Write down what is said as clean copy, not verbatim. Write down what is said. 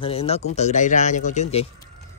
Nó cũng từ đây ra nha cô chú anh chị.